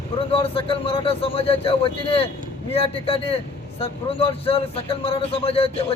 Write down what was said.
कुरुंदवाड सकल मराठा समाजाच्या वतीने मी या ठिकाणी कुरुंदवाड शहर सकल मराठा समाजाच्या.